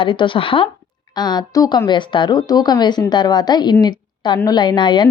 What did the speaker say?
లారీతో సహా తూకం వేస్తారు. తూకం వేసిన తర్వాత ఇన్ని టన్నులు అయినాయని.